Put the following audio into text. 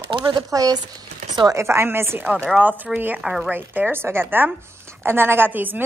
over the place. So if I'm missing, oh, they're all three are right there. So I got them. And then I got these.